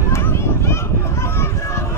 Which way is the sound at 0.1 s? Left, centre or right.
Left.